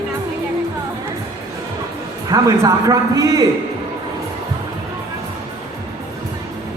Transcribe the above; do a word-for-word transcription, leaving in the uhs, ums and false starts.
ห้าหมื่นสามครั้งที่